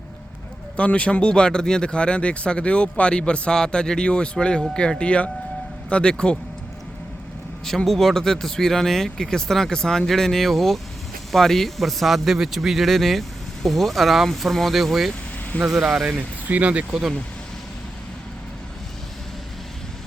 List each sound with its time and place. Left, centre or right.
0.8 s speech: left
7.9 s speech: centre
16.0 s speech: right